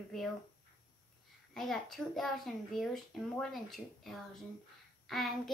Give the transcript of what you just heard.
Review. I got 2,000 views and more than 2,000. I'm